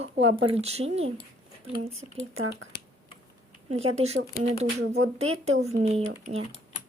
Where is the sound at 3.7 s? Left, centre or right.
Right.